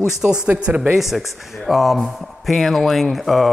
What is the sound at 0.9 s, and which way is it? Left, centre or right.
Speech, centre.